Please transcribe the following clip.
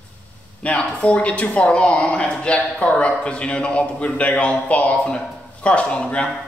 Now, before we get too far along, I'm gonna have to jack the car up because, you know, don't want the wheel to daggone fall off and the car's still on the ground.